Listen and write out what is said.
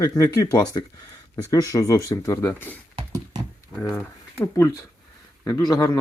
Як м'який пластик. Не скажу, що зовсім тверде. Ну, пульт не дуже гарно.